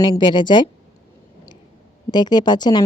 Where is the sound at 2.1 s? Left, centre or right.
Centre.